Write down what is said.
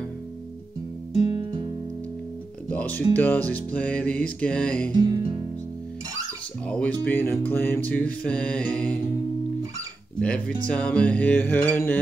And all she does is play these games. It's always been a claim to fame. And every time I hear her name.